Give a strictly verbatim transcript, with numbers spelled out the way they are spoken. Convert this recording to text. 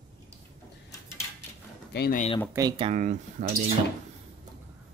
Cây này là một cây cần nội địa Nhật.